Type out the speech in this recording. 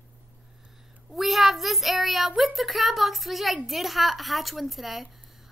We have this area with the crab box, which I did hatch one today.